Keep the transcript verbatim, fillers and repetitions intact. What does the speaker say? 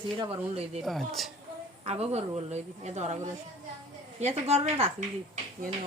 আবার উন লই দে। আচ্ছা। আগো গরু লই দি এ ধরা করে ইয়ে তো গরুর আছে দি। ইয়ে।